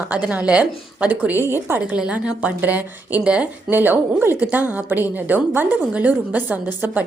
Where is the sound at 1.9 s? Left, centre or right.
Centre.